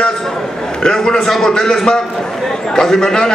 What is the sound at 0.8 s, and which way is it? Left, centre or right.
A man's voice, centre.